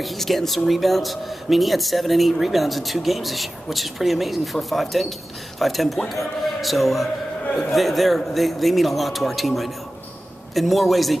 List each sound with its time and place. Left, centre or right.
0.0 s speech: centre